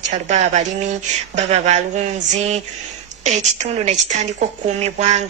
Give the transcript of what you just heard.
Baba balimi, baba balunzi, ekitundu ne kitandika okukuumibwa.